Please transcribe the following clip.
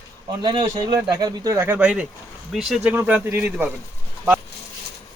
অনলাইনে সেগুলো ঢাকার ভিতরে, ঢাকার বাইরে, বিশ্বের যে কোনো প্রান্তে নিয়ে নিতে পারবেন।